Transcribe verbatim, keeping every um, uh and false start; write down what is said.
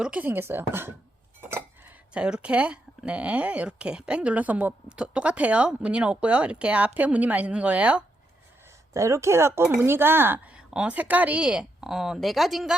이렇게 생겼어요. 자, 이렇게, 네, 이렇게 뺑 둘러서 뭐 똑같아요. 무늬는 없고요. 이렇게 앞에 무늬만 있는 거예요. 자, 이렇게 해갖고 무늬가 어, 색깔이 어, 네 가지인가?